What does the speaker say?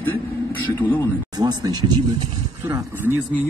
Przytulony własnej siedziby, która w niezmienionym.